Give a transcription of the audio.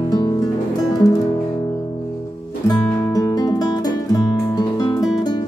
(no speech)